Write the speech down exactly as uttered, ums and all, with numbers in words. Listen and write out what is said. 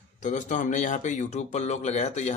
तो दोस्तों हमने यहाँ पे यूट्यूब पर लॉक लगाया, तो यहाँ।